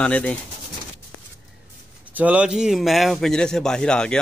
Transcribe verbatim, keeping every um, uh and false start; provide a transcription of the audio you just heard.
आने दें। चलो जी, मैं पिंजरे से बाहर आ गया।